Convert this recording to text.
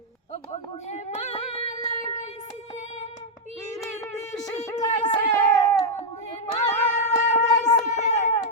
ও বন্ধে মায়া লাগাইছে, পিরিতি শিখাইছে, বন্ধে মায়া লাগাইছে।